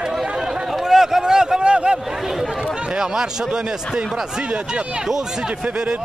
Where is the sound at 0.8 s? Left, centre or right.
Centre.